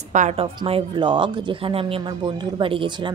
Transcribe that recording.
Part of my vlog, যেখানে আমি আমার বন্ধুর বাড়ি গেছিলাম।